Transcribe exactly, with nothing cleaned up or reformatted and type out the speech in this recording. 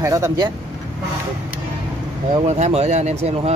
Hệ đó tam giác. Rồi Quang Thái mở cho anh em xem luôn ha.